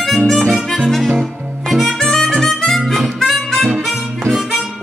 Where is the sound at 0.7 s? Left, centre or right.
Centre.